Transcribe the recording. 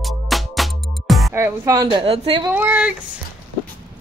Alright, we found it. Let's see if it works.